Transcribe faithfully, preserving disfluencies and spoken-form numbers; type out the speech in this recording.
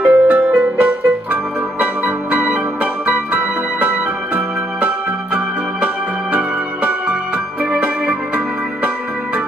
(no speech)